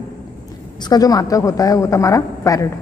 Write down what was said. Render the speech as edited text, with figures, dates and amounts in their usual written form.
इसका जो मात्रक होता है वो होता है हमारा फैरेड।